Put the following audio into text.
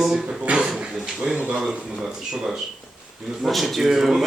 По восьмому пункту. Ви йому дали рекомендації. Що далі? Він Значить,